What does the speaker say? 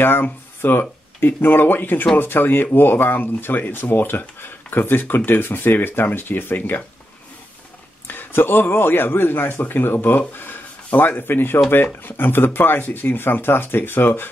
Arm, so no matter what your controller's telling you, it won't have armed until it hits the water, because this could do some serious damage to your finger. So overall, yeah, really nice looking little boat. I like the finish of it, and for the price it seems fantastic. So